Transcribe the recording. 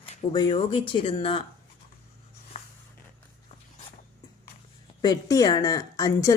ഉപയോഗിച്ചിരുന്ന പെട്ടിയാണ് അഞ്ചൽ.